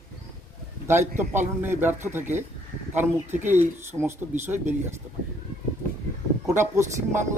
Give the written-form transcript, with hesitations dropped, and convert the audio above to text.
দায়িত্ব পালনে ব্যর্থ থাকে, তার মুখ থেকে এই সমস্ত বিষয় বেরিয়ে আসতে পারে। গোটা পশ্চিমবাংলা।